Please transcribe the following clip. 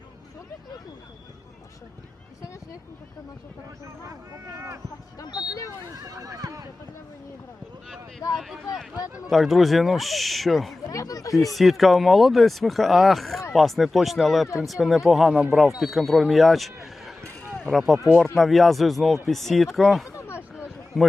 Что ты включился? И сегодня слишком как-то начал хорошо играть. Там под левую, я под левую не играю. Да, ты поэтому. Так, друзі, ну що, Пісітка молодець. Ах, пас не точний, але в принципі непогано брав під контроль м'яч. Рапопорт нав'язує знову Пісітко. Потом не очень.